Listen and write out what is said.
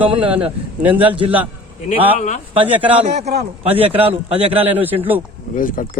నంద్యాల జిల్లా. 10 ఎకరాలు, 10 ఎకరాలు, 10 ఎకరాలు 80 సెంట్లు.